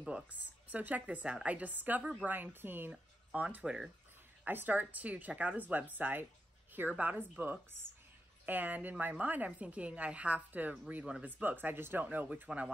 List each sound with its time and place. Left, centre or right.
0.0 s speech: centre